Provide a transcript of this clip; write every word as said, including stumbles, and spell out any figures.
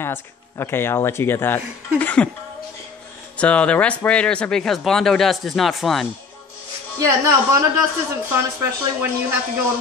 Mask. Okay, I'll let you get that. So the respirators are because Bondo dust is not fun. Yeah, no, Bondo dust isn't fun, especially when you have to go and